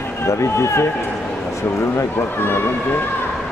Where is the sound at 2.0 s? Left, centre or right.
Left.